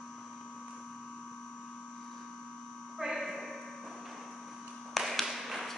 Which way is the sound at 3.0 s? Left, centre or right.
Centre.